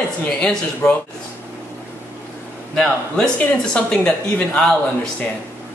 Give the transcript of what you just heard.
In your answers, bro. Now, let's get into something that even I'll understand.